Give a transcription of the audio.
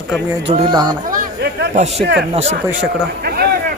कमी आहे, जोडी लहान आहे. 550 रुपये शेकडा.